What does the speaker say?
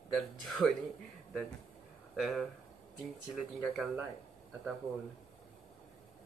Darjo ni dan sila tinggalkan like ataupun.